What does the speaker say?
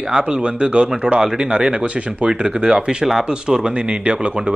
Apple வந்து கவர்மெண்டோட already நிறைய நெகோசியேஷன் போயிட்டு இருக்குது. Official apple store வந்து இன்னும் இந்தியாக்குள்ள கொண்டு